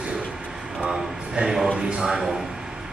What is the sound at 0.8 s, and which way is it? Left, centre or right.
Speech, centre.